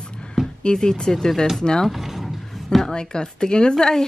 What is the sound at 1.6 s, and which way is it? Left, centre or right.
Speech, left.